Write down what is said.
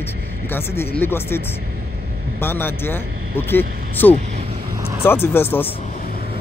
You can see the Lagos State banner there. Okay, so South investors.